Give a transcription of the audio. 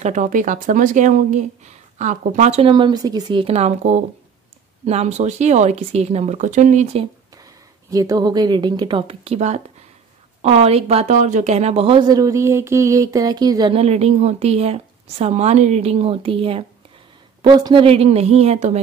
का टॉपिक आप समझ गए होंगे। आपको पांचों नंबर में से किसी एक नाम सोचिए और किसी एक नंबर को चुन लीजिए। ये तो हो गई रीडिंग के टॉपिक की बात। और एक बात और जो कहना बहुत ज़रूरी है कि ये एक तरह की जनरल रीडिंग होती है, सामान्य रीडिंग होती है, पर्सनल रीडिंग नहीं है। तो मैं